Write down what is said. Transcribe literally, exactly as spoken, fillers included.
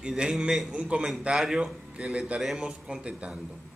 Y déjenme un comentario que le estaremos contestando.